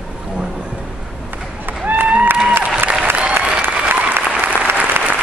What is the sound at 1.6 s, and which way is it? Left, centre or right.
Run, right.